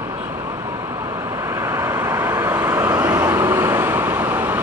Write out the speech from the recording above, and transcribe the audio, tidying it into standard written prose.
(no speech)